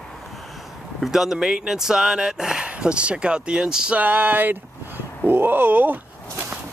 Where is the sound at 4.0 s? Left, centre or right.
Right.